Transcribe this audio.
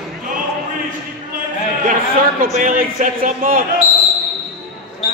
Don't reach. Keep your legs You got a circle, Bailey. Set something up.